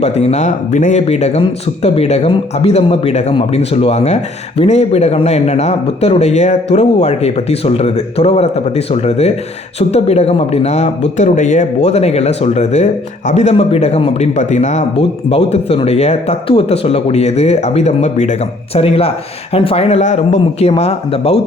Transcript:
பார்த்தீங்கன்னா வினய பீடகம், சுத்த பீடகம், அபிதம்ம பீடகம் அப்படின்னு சொல்லுவாங்க. வினய பீடகம்னா என்னன்னா புத்தருடைய துறவு வாழ்க்கையை பற்றி சொல்கிறது, துறவரத்தை பற்றி சொல்கிறது. சுத்த பீடகம் அப்படின்னா புத்தருடைய போதனைகளை சொல்கிறது. அபிதம்ம பீடகம் அப்படின்னு பார்த்தீங்கன்னா பௌத்தத்தினுடைய தத்துவத்தை சொல்லக்கூடியது அபிதம்ம பீடகம். சரிங்களா? அண்ட் ஃபைனலாக ரொம்ப முக்கியமாக இந்த